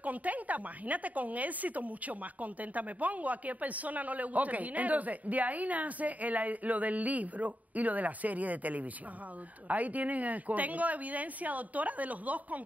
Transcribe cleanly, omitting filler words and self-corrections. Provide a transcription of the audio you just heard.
Contenta, imagínate con éxito, mucho más contenta me pongo. ¿A qué persona no le gusta el dinero? Entonces, de ahí nace lo del libro y lo de la serie de televisión. Ajá, doctora. Ahí tienes... Tengo evidencia, doctora, de los dos.